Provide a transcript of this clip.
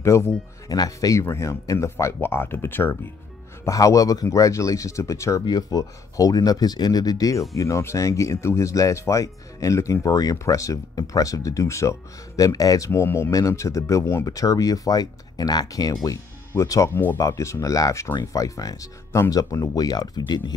Bivol, and I favor him in the fight with Artur Beterbiev. But however, congratulations to Beterbiev for holding up his end of the deal. You know what I'm saying? Getting through his last fight and looking very impressive to do so. That adds more momentum to the Bivol and Beterbiev fight, and I can't wait. We'll talk more about this on the live stream, fight fans. Thumbs up on the way out if you didn't hear.